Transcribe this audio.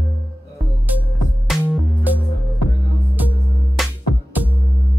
The tablet's not working right now, so that's not feature sign.